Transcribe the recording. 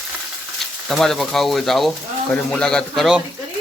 તમારે પણ ખાવું હોય તો આવો, ઘરે મુલાકાત કરો.